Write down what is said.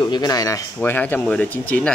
Dụ như cái này này, WH210 D99 này.